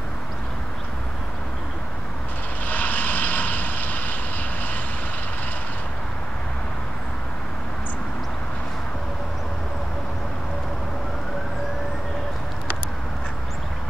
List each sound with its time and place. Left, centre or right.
2.6 s vehicle: left